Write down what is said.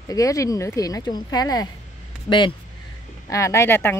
Ghế rin nữa thì nói chung khá là bền. Đây là tầng.